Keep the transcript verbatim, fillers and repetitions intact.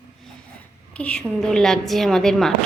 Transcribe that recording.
কি সুন্দর লাগছে আমাদের মাকে।